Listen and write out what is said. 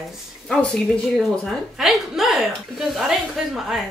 Oh, so you've been cheating the whole time? I didn't, no, because I didn't close my eyes.